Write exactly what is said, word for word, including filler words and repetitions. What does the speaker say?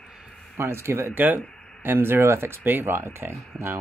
Right, let's give it a go. M zero F X B, right, okay. Now.